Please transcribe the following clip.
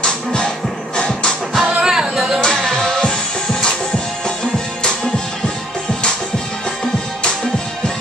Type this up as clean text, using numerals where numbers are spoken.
All around, all around.